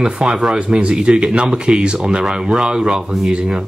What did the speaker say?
The 5 rows means that you do get number keys on their own row rather than using a